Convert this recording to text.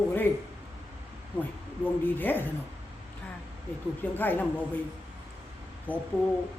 ก็เลยห่วยดวงดีแท้ซะเนาะ ค่ะ ได้ถูกเสียงไข่นำเอาไป ขอปู